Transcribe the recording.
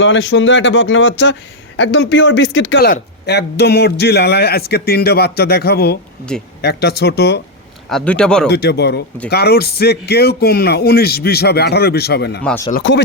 অনেক সুন্দর একটা বকনা বাচ্চা, একদম pure biscuit colour, একদম অরিজিনাল। আজকে তিনটে বাচ্চা দেখাবো। জি। একটা ছোট আর দুইটা বড়। দুইটা বড়। কারোর সে কেউ কম না, 19-20 হবে, 18-20 হবে না। মাশাআল্লাহ, খুবই।